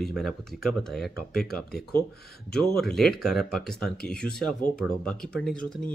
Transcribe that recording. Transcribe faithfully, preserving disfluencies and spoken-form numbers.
मैंने आपको तरीका बताया, टॉपिक आप देखो जो रिलेट कर रहा है पाकिस्तान के इशू से, आप वो पढ़ो, बाकी पढ़ने की जरूरत नहीं है।